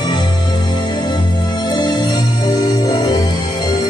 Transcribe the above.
(no speech)